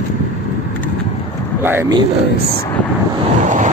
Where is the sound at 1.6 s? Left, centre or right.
Centre.